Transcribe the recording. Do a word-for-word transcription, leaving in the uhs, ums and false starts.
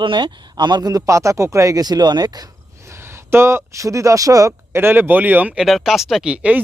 কারণে আমার কিন্তু পাতা কোকড়াই গেছিলো অনেক। তো শুধু দর্শক, এটা হলো ভলিউম, এটার কাজটা কি? এই।